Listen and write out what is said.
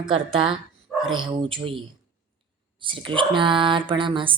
કરતા રહેવું જોઈએ. શ્રી કૃષ્ણાર્પણમસ્તુ.